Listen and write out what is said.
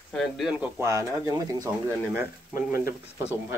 เดือนกว่าๆนะครับยังไม่ถึง2 เดือนเนี่ยไหมมันจะผสมพันธุ์